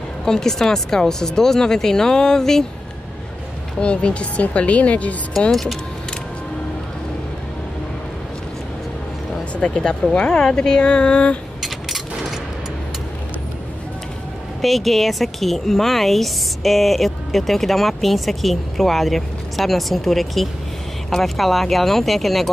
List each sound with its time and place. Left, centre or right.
0.2 s speech: centre
3.8 s speech: left
5.5 s a woman's voice: centre
9.6 s speech: centre
11.6 s coin: centre
14.6 s a woman's voice: centre